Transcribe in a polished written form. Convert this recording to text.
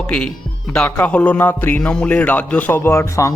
ডাকা হলো না তৃণমূলের রাজ্যসভার।